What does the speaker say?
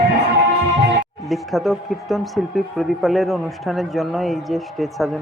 বিখ্যাত কীর্তন শিল্পী প্রদীপ পালের অনুষ্ঠানের জন্য এই যে স্টেজ সাজানো।